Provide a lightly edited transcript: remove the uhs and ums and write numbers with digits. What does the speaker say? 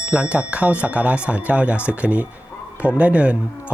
หลังจากเข้าสักการะศาลเจ้ายาสึคุนิ ผมได้เดินอ